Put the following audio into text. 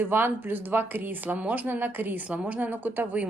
Диван плюс два крісла, можна на крісла, можна на кутовий.